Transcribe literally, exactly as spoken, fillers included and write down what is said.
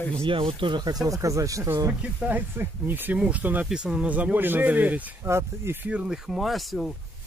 Я вот тоже хотел сказать, что китайцы не всему, что написано на заборе, надо верить. От эфирных масел.